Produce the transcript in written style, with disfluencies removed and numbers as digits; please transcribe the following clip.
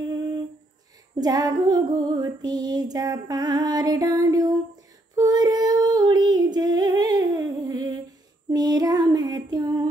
जागो गोती जा पार डांडो फुर उड़ी जे मेरा मैं त्यों।